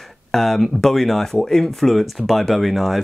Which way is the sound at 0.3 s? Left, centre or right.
Centre.